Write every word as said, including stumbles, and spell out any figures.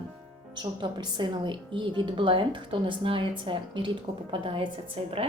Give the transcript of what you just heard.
Жовто-апельсиновий і від Blend. Хто не знає, це рідко попадається цей бренд.